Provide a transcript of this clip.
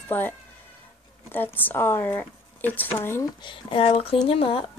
But that's our It's Fine. And I will clean him up.